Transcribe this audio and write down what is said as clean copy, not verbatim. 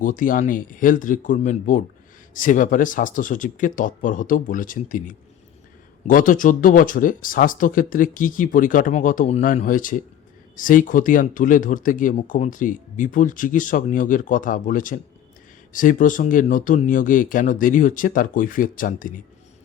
গতি আনে health recruitment board, সে ব্যাপারে স্বাস্থ্য সচিবকে তৎপর হতেও বলেছেন তিনি। গত 14 বছরে স্বাস্থ্যক্ষেত্রে কী কী পরিকাঠামোগত উন্নয়ন হয়েছে সেই খতিয়ান তুলে ধরতে গিয়ে মুখ্যমন্ত্রী বিপুল চিকিৎসক নিয়োগের কথা বলেছেন। সেই প্রসঙ্গে নতুন নিয়োগে কেন দেরি হচ্ছে তার কৈফিয়ত চান তিনি।